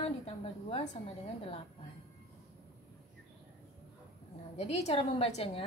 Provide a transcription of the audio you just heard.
ditambah 2 sama dengan 8. Nah, jadi cara membacanya